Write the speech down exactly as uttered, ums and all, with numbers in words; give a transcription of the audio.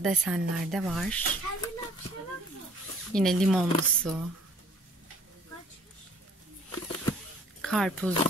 Desenler de var. Yine limonlusu, karpuzlu.